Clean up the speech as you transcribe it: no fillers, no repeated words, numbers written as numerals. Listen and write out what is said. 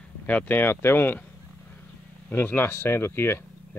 Já tem até uns nascendo aqui, ó.